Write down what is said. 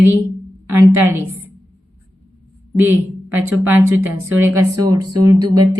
48, 2, પાછો 5 ઉતાર, 16 એકા 16, 16 દુ 32.